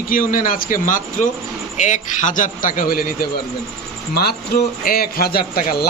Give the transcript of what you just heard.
কেউ নেন আজকে মাত্র 1000 টাকা হইলে নিতে পারবেন, মাত্র 1000 টাকা।